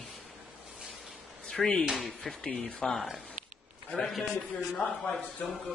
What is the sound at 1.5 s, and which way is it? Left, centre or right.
Speech, centre.